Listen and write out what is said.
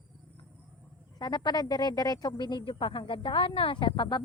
Sana pala dire-diretsong binidyo pa hanggang daan na sa pababa.